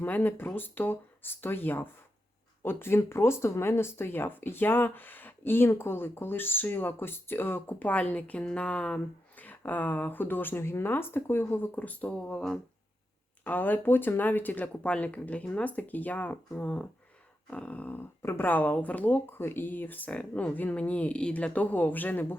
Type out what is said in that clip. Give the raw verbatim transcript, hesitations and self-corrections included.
Мене просто стояв. От він просто в мене стояв. Я інколи, коли шила костю... купальники на художню гімнастику, його використовувала. Але потім навіть і для купальників для гімнастики я прибрала оверлок і все. Ну, він мені і для того вже не був.